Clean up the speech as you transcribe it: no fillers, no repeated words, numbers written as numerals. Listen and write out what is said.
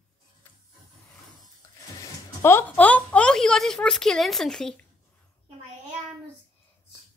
Oh, he got his first kill instantly. Yeah, my aim is.